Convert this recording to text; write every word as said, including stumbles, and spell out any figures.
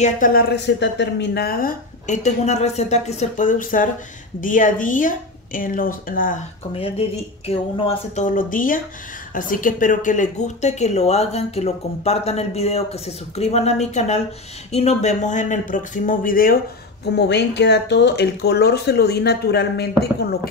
Ya está la receta terminada. Esta es una receta que se puede usar día a día en, los, en las comidas de que uno hace todos los días. Así que espero que les guste, que lo hagan, que lo compartan el video, que se suscriban a mi canal y nos vemos en el próximo video. Como ven, queda todo. El color se lo di naturalmente con lo que